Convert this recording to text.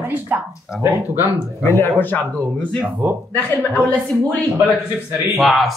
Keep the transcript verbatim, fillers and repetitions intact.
ماليش دعوه. اهو. ريحته جامدة. مين اللي هيخش عندهم؟ يوسف؟ اهو. داخل ولا سيبهولي. خد بالك يوسف سريع. فعص.